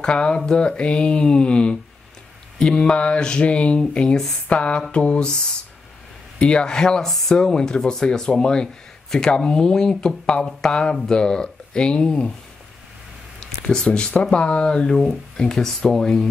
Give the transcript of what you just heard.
Focada em imagem, em status, e a relação entre você e a sua mãe ficar muito pautada em questões de trabalho, em questões